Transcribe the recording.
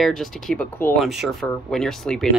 Just to keep it cool, I'm sure, for when you're sleeping.